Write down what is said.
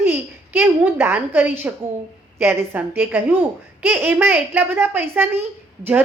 કે હું દાન કરી શકું. ત્યારે સંતે કહ્યું કે એમાં એટલા બધા પૈસાની જરૂર.